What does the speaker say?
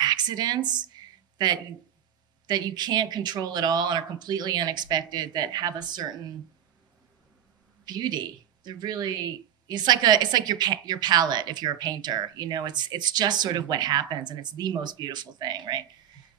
Accidents that you can't control at all and are completely unexpected, that have a certain beauty. They're really, it's like your palette if you're a painter, you know, it's just sort of what happens, and it's the most beautiful thing, right?